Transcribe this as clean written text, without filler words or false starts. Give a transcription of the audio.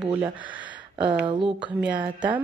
Цибуля, лук, мята.